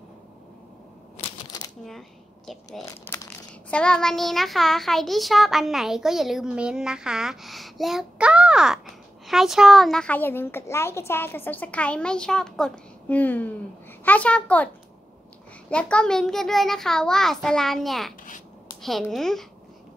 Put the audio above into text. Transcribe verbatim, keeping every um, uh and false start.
นะเก็บเลย สำหรับวันนี้นะคะ ใครที่ชอบอันไหนก็อย่าลืมเม้นต์นะคะ แล้วก็ ถ้าชอบนะคะ อย่าลืมกดไลค์ กดแชร์ กด subscribe ไม่ชอบกด อืม ถ้าชอบกด แล้วก็เม้นต์กันด้วยนะคะว่าสลามเนี่ย เห็น